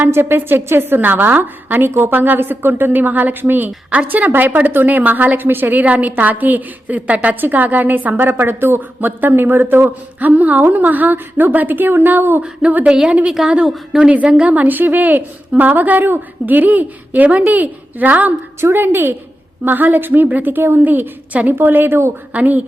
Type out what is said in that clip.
అని చెప్పేసి చెక్ చేస్తున్నావా అని కోపంగా విసుక్కుంటుంది మహాలక్ష్మి. అర్చన భయపడుతూనే మహాలక్ష్మి శరీరాన్ని తాకి టచ్ కాగానే సంబరపడుతూ మొత్తం నిమురుతూ, అమ్మ అవును మహా, నువ్వు బతికే ఉన్నావు, నువ్వు దెయ్యానివి కాదు, నువ్వు నిజంగా మనిషివే. మావగారు, గిరి, ఏమండి, రామ్ చూడండి, మహాలక్ష్మి బ్రతికే ఉంది, చనిపోలేదు అని.